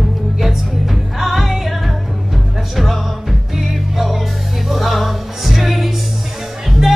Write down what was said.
Gets me higher. Pressure on people, people on streets.